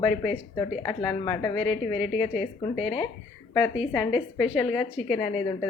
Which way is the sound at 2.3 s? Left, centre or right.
Centre.